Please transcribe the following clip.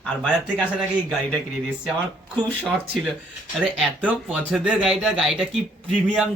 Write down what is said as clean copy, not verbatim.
আর বাজার থেকে আসার আগে এই গাড়িটা কিনে নিয়ে এসেছি, আমার খুব শখ ছিল। আরে এত পছন্দের গাড়িটা, গাড়িটা কি প্রিমিয়াম।